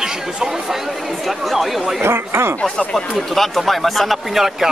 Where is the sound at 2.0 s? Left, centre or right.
Right.